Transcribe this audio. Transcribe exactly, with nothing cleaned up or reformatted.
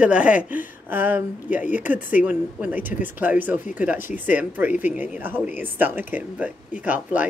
There. Um, yeah, you could see when, when they took his clothes off, you could actually see him breathing in, you know, holding his stomach in, but you can't blame.